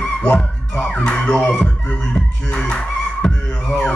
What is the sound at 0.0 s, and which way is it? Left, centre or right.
Music, centre.